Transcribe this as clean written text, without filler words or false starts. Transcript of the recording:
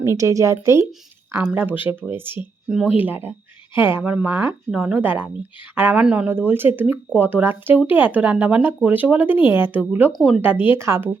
মিটে যাতেই আমরা বসে পড়েছি মহিলারা। হ্যাঁ, আমার মা, ননদ আর আমি। আর আমার ননদ বলছে, তুমি কত রাত্রে উঠে এত রান্নাবান্না করেছো বলো দিনি, এতগুলো কোনটা দিয়ে খাবো?